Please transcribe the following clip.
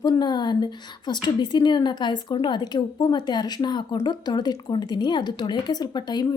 ಉಪ್ಪನ್ನು ಫಸ್ಟು ಬಿಸಿ ನೀರನ್ನು ಕಾಯಿಸ್ಕೊಂಡು ಅದಕ್ಕೆ ಉಪ್ಪು ಮತ್ತು ಅರಶಿನ ಹಾಕ್ಕೊಂಡು ತೊಳೆದಿಟ್ಕೊಂಡಿದ್ದೀನಿ. ಅದು ತೊಳೆಯೋಕ್ಕೆ ಸ್ವಲ್ಪ ಟೈಮ್.